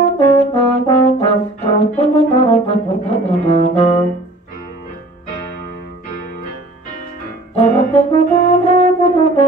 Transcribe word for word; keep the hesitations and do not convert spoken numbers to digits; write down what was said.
(no speech)